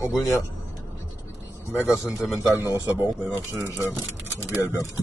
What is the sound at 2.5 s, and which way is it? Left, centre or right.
Speech, right.